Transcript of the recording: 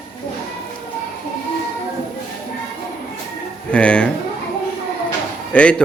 হ্যাঁ, এই তো।